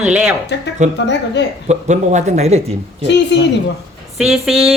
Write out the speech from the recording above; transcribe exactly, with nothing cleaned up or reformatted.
แล้ว จักจักตอนแรกก็เจ๊ เพิ่นเพิ่นบ่ว่าจังไดเลยติ ซี่ซี่นี่บ่ สี่สี่.